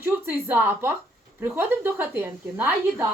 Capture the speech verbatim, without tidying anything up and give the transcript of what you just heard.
Чув цей запах, приходив до хатинки, наїдав.